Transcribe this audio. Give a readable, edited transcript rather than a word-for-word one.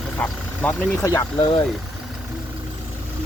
นะครับน็อตไม่มีขยับเลย